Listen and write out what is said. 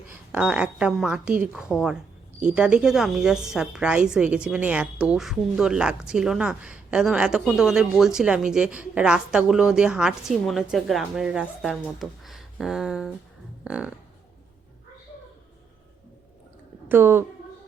একটা মাটির ঘর। এটা দেখে তো আমি জাস্ট সারপ্রাইজ হয়ে গেছি, মানে এত সুন্দর লাগছিল না একদম। এতক্ষণ তোমাদের বলছিলামই যে রাস্তাগুলো দিয়ে হাঁটছি মনে হচ্ছে গ্রামের রাস্তার মতো। তো।